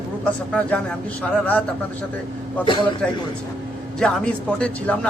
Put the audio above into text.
Group আছে, আপনারা জানেন, আমি সারা রাত আপনাদের সাথে কথা বলার ট্রাই করেছি যে আমি স্পটে ছিলাম না।